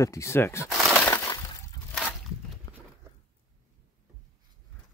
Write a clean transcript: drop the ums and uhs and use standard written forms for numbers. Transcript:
56.